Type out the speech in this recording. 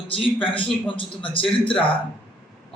వచ్చి పెన్షన్లు పంచుతున్న చరిత్ర.